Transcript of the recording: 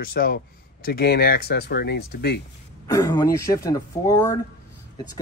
Or so to gain access where it needs to be. When you shift into forward, it's